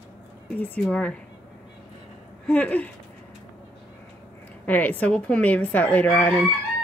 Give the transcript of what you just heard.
Yes, you are. Alright, so we'll pull Mavis out later on and